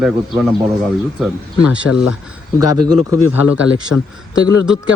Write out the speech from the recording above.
করতে পারেন না, বড় গাভি, বুঝছেন? মাশাআল্লাহ, গাভীগুলো খুবই ভালো কালেকশন। তো এগুলোর দুধ কেমন?